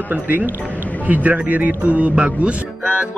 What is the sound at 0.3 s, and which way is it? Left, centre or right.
Speech, right.